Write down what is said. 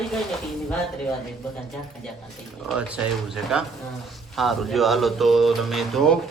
ગઈ ને કે એની વાત રેવા દે, બધા ઝાંખા ઝાંખા થઈ ગયા. અચ્છા, એવું છે કા? હા. સારું, જો હાલો તો તમે ધો.